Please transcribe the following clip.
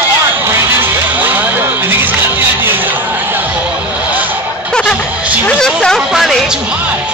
Arc, Brandon. I think he's got the idea now. This is so funny. Too high.